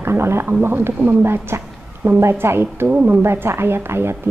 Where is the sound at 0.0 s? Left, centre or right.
Right.